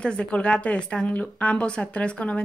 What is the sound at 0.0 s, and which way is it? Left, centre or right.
Speech, centre.